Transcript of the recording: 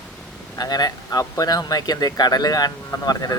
അങ്ങനെ അപ്പനും അമ്മയ്ക്കും എന്തേ കടൽ കാണണമെന്ന് പറഞ്ഞിട്ട്.